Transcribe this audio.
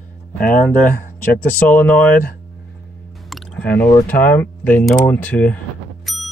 And check the solenoid. And over time, they're known to.